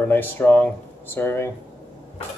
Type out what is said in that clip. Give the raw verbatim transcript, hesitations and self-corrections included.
A nice strong serving.